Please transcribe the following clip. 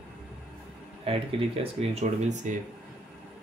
Right click किया, screenshot will save.